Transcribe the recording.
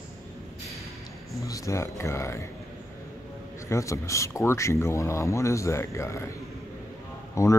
What's that guy? He's got some scorching going on. What is that guy? I wonder.